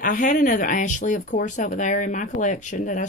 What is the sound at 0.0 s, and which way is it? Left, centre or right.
Speech, left.